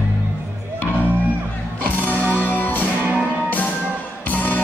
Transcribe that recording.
(no speech)